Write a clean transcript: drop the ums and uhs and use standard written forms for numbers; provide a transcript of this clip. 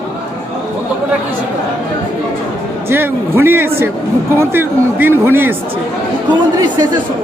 মন্তব্যটা কি ছিল? যে ঘনিয়ে এসছে, মুখ্যমন্ত্রীর দিন ঘনিয়ে এসছে। মুখ্যমন্ত্রী শেষে।